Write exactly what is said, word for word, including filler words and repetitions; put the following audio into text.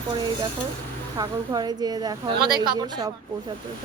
পরে এই দেখো ঠাকুর ঘরে যেয়ে দেখা হলো, এই যে সব প্রসাদ।